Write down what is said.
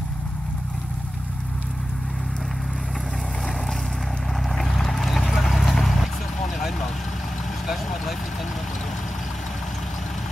Hier vorne reinmachst. Das ist gleich schon mal 3-4 cm höher.